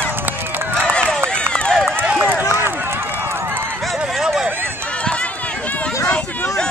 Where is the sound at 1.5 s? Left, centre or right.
Centre.